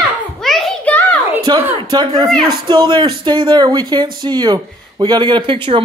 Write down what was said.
Where'd he go? Tucker, if you're still there, stay there. We can't see you. We got to get a picture of